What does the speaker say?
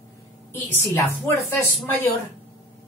Y si la fuerza es mayor,